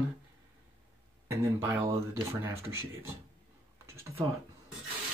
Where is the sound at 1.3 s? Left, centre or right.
Centre.